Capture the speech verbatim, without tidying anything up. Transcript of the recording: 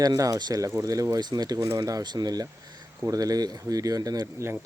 തരേണ്ട ആവശ്യമില്ല, കൂടുതൽ വോയിസ് നീട്ടി കൊണ്ടുപോകേണ്ട ആവശ്യമൊന്നുമില്ല. കൂടുതൽ വീഡിയോന്റെ ലെങ്ത്.